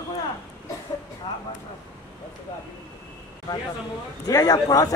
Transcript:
जिया जी, आप क्रॉस।